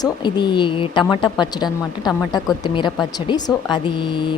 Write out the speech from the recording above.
So ఇది టమాటా పచ్చడి అనమాట, టమాటా కొత్తిమీర పచ్చడి. సో అది